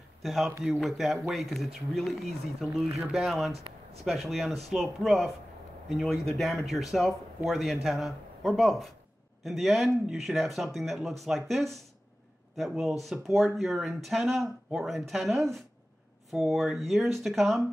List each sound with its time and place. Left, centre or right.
0.2 s speech: centre